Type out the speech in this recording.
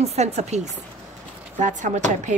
Cents a piece. That's how much I pay.